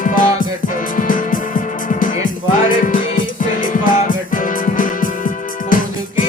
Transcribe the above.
செழிப்பாகட்டும், என் வறட்சி செழிப்பாகட்டும். புது.